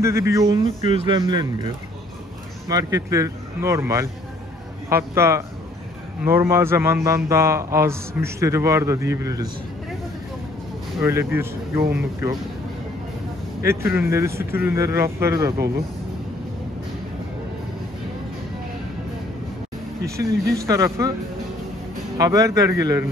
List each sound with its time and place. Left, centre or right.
0.0 s speech: centre
2.7 s speech: centre
11.0 s speech: centre
13.6 s speech: centre
20.6 s speech: centre
22.1 s speech: centre